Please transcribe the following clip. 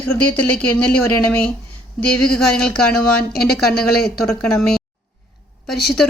ഹൃദയത്തിലേക്ക് എഴുന്നള്ളി വരണമേ. ദൈവിക കാര്യങ്ങൾ കാണുവാൻ എന്റെ കണ്ണുകളെ തുറക്കണമേ. പരിശുദ്ധ.